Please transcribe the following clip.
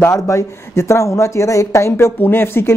भाई जितना होना चाहिए था। एक टाइम पे पुणे एफसी के।